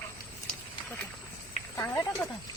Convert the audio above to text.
কাঁকড়াটা কোথায়?